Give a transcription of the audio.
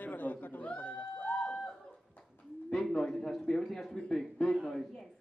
Big noise. It has to be, everything has to be big, big noise. Yes.